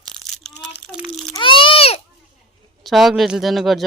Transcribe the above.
చాక్లెట్లు తినకూడదు.